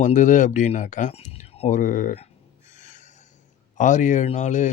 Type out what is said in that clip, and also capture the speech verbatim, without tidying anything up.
வந்தது அப்படின்னாக்கா ஒரு ஆறு ஏழு நாள்.